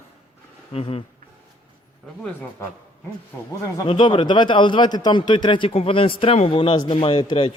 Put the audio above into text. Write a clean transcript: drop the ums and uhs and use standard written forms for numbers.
Угу. Приблизно так. Ну що, будемо Ну добре, давайте, але давайте там той третій компонент стремо, бо у нас немає третього.